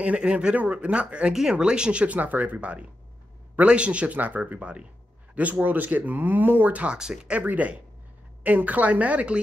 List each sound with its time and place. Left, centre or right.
0.0 s speech: centre
7.0 s speech: centre
7.3 s speech: right